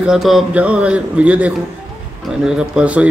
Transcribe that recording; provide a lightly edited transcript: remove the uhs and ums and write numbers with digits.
कहा तो आप जाओ वीडियो देखो। मैंने देखा परसों ही।